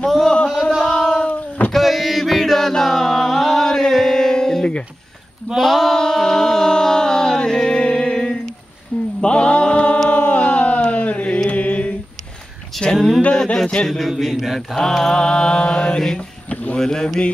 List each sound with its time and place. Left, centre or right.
0.0 s music: centre
0.8 s a sound: centre
1.7 s chant: centre
5.6 s mantra: centre; by 9.9 s left
10.0 s a sound: left
10.8 s chant: left
12.7 s a sound: centre
13.8 s a man's voice: centre
14.8 s mantra: centre